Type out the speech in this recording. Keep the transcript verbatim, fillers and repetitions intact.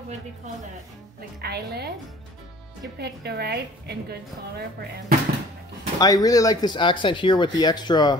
What do you call that? Like eyelid? You picked the right and good color for Emily. I really like this accent here with the extra.